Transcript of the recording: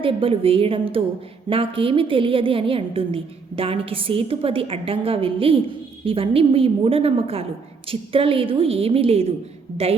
దెబ్బలు వేయడంతో నాకేమీ తెలియదు అని అంటుంది. దానికి సేతుపతి అడ్డంగా వెళ్ళి, ఇవన్నీ మీ మూఢనమ్మకాలు, చిత్ర లేదు ఏమీ లేదు.